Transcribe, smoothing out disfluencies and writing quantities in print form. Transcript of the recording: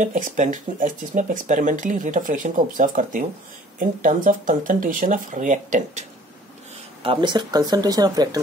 जिसमें आप experimentally rate of reaction को ऑब्जर्व करते हो in terms of concentration of reactant. आपने सिर्फ concentration of reactant.